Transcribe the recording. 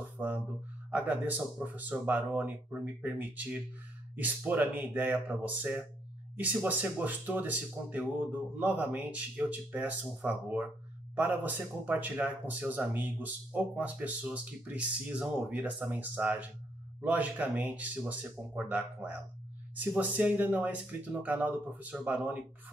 Filosofando. Agradeço ao professor Baroni por me permitir expor a minha ideia para você. E se você gostou desse conteúdo, novamente eu te peço um favor para você compartilhar com seus amigos ou com as pessoas que precisam ouvir essa mensagem, logicamente, se você concordar com ela. Se você ainda não é inscrito no canal do Professor Baroni, por